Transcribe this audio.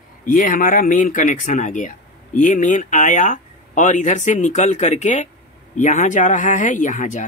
ये हमारा main connection आ गया। ये मेन आया और इधर से निकल करके यहाँ जा रहा है, यहाँ जा।